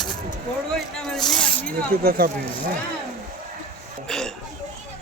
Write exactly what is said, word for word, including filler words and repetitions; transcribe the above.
எடுத்து தான் சாப்பிடணுமா?